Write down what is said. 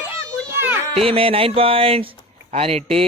Team A 9 points आणि team.